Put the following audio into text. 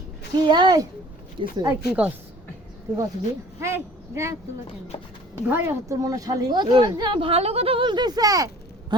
কি এই? এই কি কস, কি কস কি? হ্যাঁ, দেখ তোমাকে। ভাই তোর মনে শালি। ও তোমার জন্য ভালো কথা বলতেছে।